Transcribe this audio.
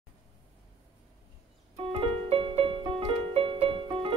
(no speech)